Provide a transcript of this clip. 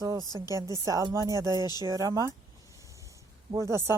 Olsun, kendisi Almanya'da yaşıyor ama burada.